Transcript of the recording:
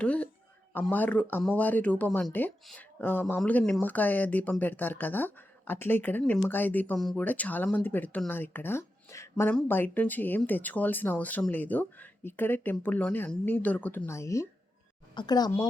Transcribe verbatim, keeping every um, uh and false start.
అమ్మవారు అమ్మవారి రూపం అంటే మామూలుగా నిమ్మకాయ దీపం పెడతారు కదా, అట్లే ఇక్కడ నిమ్మకాయ దీపం కూడా చాలామంది పెడుతున్నారు. ఇక్కడ మనం బయట నుంచి ఏం తెచ్చుకోవాల్సిన అవసరం లేదు, ఇక్కడే టెంపుల్లోనే అన్నీ దొరుకుతున్నాయి. అక్కడ అమ్మ.